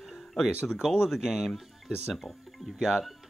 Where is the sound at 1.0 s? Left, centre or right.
Centre.